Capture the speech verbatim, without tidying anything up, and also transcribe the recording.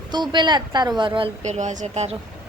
તું પેલા, તારો વારો હાલ પેલો આજે તારો.